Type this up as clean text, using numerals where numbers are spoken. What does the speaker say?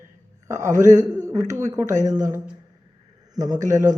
അവർ വിട്ടുപോയിക്കോട്ടെ, അതിനെന്താണ്, നമുക്കില്ലല്ലോ.